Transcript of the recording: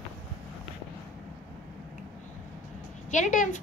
Any times.